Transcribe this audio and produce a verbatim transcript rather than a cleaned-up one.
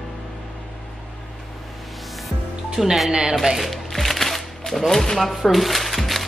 two ninety-nine a bag. So those are my fruits.